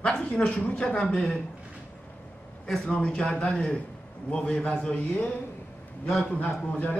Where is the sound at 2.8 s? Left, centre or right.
Centre.